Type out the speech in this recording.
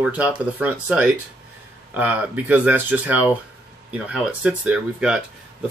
Over top of the front sight, because that's just how, you know, how it sits there. We've got the